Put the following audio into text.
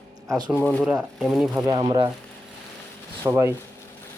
আসুন বন্ধুরা, এমনিভাবে আমরা সবাই।